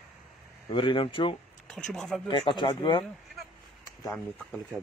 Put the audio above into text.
وري لهم تشو. دخل شوف خاف عبد. دقيقة عبد الوهاب. عمي تقلك.